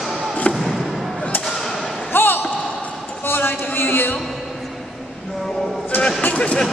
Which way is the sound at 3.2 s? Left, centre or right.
Left.